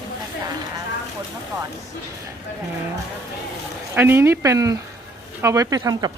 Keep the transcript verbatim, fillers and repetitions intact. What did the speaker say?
ภาษาคนเมื่อก่อน อืม อันนี้นี่เป็นเอาไว้ไปทำกับ